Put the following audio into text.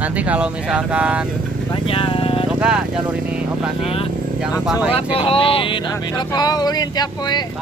Nanti kalau misalkan Banyak. Oke, jalur ini operasi, jangan lupa main sini. Amin, amin. Poho ulin tiap poe.